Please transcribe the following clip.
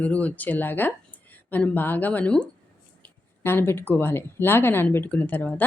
నురుగు వచ్చేలాగా మనం బాగా నానబెట్టుకోవాలి. ఇలాగ నానబెట్టుకున్న తర్వాత.